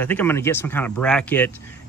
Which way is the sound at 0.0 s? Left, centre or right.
Centre.